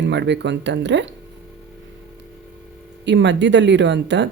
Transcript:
ಮಾಡಬೇಕು ಅಂತಂದರೆ, ಈ ಮಧ್ಯದಲ್ಲಿರುವಂಥ